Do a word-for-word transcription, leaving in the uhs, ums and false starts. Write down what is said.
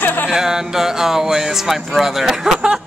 And, uh, oh wait, it's my brother.